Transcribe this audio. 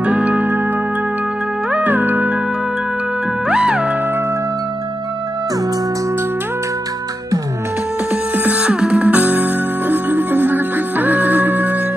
(no speech)